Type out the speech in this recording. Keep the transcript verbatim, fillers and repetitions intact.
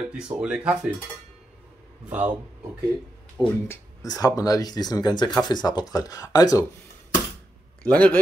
Dieser olle Kaffee warm, okay. Und das hat man natürlich diesen ganzen Kaffeesapper dran. Also, lange Rede.